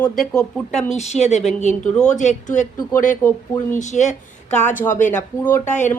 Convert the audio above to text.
মধ্যে কর্পূরটা মিশিয়ে দেবেন, কিন্তু রোজ একটু একটু করে কর্পূর মিশিয়ে কাজ হবে না, পুরোটা এর।